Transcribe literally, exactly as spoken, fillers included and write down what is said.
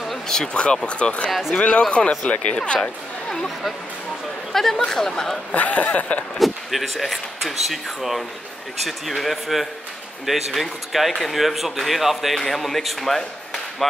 Super grappig toch? Ja, je wil ook gewoon even lekker hip zijn. Ja, mag ook. Maar dat mag allemaal. Dit is echt te ziek gewoon. Ik zit hier weer even in deze winkel te kijken en nu hebben ze op de herenafdeling helemaal niks voor mij. Maar